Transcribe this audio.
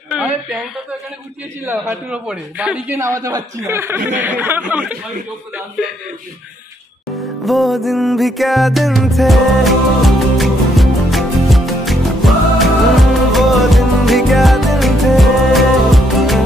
আরে প্যান্টটা তো এখানে গুটিয়েছিলাম হাঁটুর ওপরে, বাড়ি গিয়ে নামাতে পারছি না। वो दिन भी क्या दिन थे, वो दिन भी क्या दिन थे।